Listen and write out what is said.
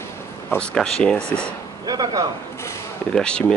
Aos caxienses. Investimento.